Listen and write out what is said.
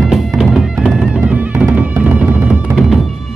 (no speech)